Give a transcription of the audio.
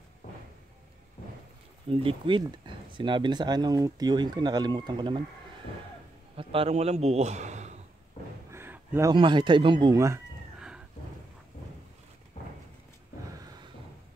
Yung liquid. Sinabi na sa akin ng tiyuhin ko, nakalimutan ko naman. At parang walang buko. Wala akong makita ibang bunga.